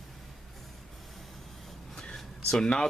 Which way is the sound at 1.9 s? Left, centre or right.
Centre.